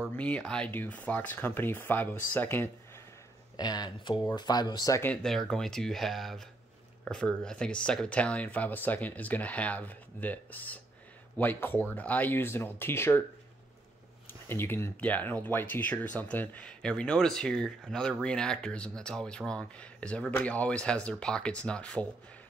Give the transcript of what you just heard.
For me, I do Fox Company 502nd, and for 502nd, they are going to have, or for I think it's 2nd Battalion, 502nd is going to have this white cord. I used an old t-shirt, and you can, yeah, an old white t-shirt or something. And if you notice here, another reenactorism that's always wrong is everybody always has their pockets not full.